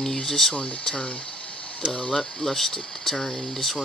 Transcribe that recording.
Use this one to turn, the left stick to turn, and this one.